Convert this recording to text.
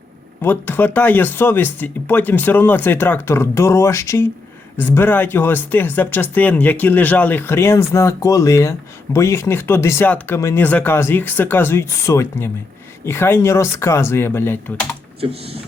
От хватає совісті, і потім все одно цей трактор дорожчий. Збирають його з тих запчастин, які лежали хрен зна коли, бо їх ніхто десятками не заказує, їх заказують сотнями. І хай не розказує, блядь, тут.